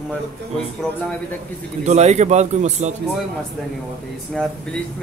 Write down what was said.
कोई प्रॉब्लम अभी तक किसी की। धुलाई के बाद कोई मसला तो कोई मसला नहीं होता इसमें। आप ब्लीच में।